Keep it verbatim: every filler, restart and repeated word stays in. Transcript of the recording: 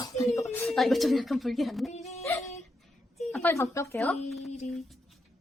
이거, 나 이거 좀 약간 불길한데? 아, 빨리 바꿔볼게요.